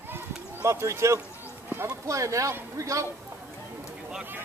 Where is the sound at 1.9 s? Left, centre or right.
Right.